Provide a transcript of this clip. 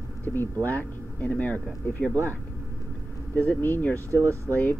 to be black in America if you're black? Does it mean you're still a slave?